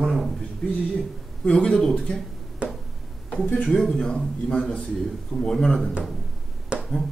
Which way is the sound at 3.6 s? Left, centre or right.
Centre.